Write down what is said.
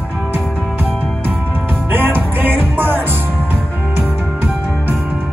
Navigated much.